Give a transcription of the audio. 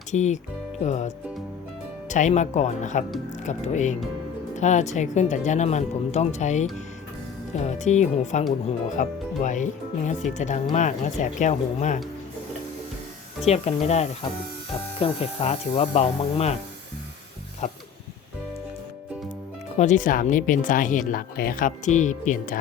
ที่ ใช้มาก่อนนะครับกับตัวเอง ถ้าใช้เครื่องตัดหญ้าน้ำมันผมต้องใช้ ที่หูฟังอุดหูครับไว้ไม่งั้นเสียงจะดังมากและแสบแก้วหูมาก เทียบกันไม่ได้เลยครับกับเครื่องไฟฟ้าถือว่าเบามากๆครับ ข้อที่ 3 นี้เป็นสาเหตุหลักเลยครับที่เปลี่ยนจาก